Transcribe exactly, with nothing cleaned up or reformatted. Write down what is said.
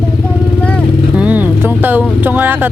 Ừ, trong tàu trong ra.